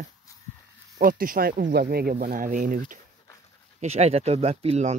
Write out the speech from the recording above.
Ott is van, az még jobban elvénült. És egyre többet pillant.